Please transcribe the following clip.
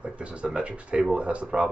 Like this is the metrics table that has the problem.